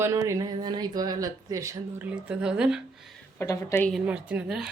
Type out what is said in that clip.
ನೋಡಿ, ಇನ್ನ ಇದಾನ ಇದು ಆಗಲ್ಲ, ಎಷ್ಟು ಉರ್ಲಿತ್ತದ, ಹೌದಲ್ಲ? ಪಟ ಪಟ ಏನು ಮಾಡ್ತೀನಿ ಅಂದ್ರೆ.